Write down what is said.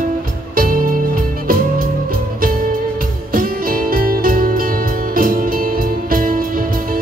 (no speech)